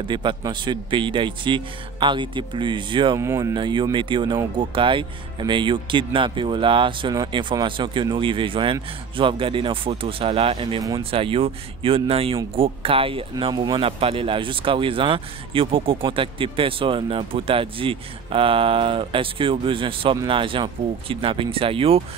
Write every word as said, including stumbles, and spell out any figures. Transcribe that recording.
Depatman Sid peyi Dayiti arete plizyè moun, yo mete yo nan yon gwo kay, enben yo kidnape yo la, selon enfòmasyon ke nou rive jwenn. Jan w ap gade nan foto sa la, enben moun sa yo, yo nan yon gwo kay nan moman n ap pale la. Jiska prezan, yo poko kontakte pèsòn pou ta di èske yo bezwen sòm lajan pou kidnaping sa yo.